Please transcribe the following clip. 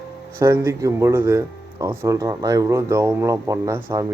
சந்திக்கும் பொழுது அவன் சொல்கிறான், நான் இவ்வளோ தவம்லாம் பண்ணேன் சாமி.